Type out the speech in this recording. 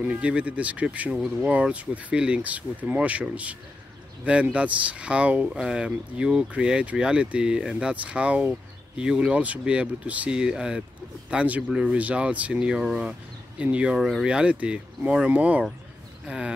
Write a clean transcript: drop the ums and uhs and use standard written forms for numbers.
When you give it a description with words, with feelings, with emotions, then that's how you create reality, and that's how you will also be able to see tangible results in your reality more and more.